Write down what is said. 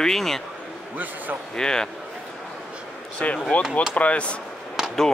Вини? Oui, c'est ça. Yeah. See, what price? Do.